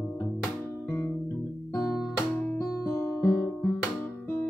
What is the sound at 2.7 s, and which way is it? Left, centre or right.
Guitar, left.